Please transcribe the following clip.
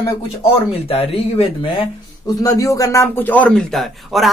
में कुछ और मिलता है, ऋग्वेद में उस नदियों का नाम कुछ और मिलता है, और।